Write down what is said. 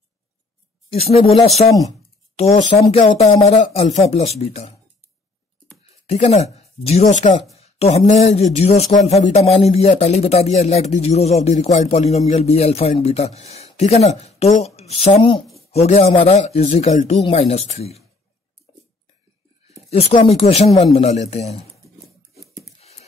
इसने बोला सम, तो सम क्या होता है हमारा? Alpha plus beta, ठीक है ना, जीरोस का। तो हमने जीरोस को अल्फा बीटा मान ही दिया है, पहले ही बता दिया, let the zeros of the required polynomial be alpha and beta, ठीक है ना। तो सम हो गया हमारा is equal to -3। इसको हम इक्वेशन 1 बना लेते हैं।